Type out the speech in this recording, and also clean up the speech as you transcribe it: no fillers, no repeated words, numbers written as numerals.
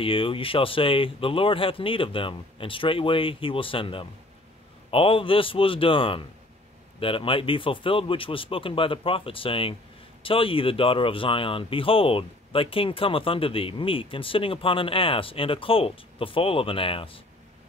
You, you shall say, The Lord hath need of them, and straightway he will send them. All this was done, that it might be fulfilled which was spoken by the prophet, saying, Tell ye the daughter of Zion, Behold, thy king cometh unto thee, meek, and sitting upon an ass, and a colt, the foal of an ass.